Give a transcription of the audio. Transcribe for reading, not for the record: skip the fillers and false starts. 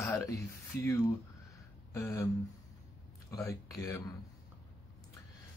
I had a few like.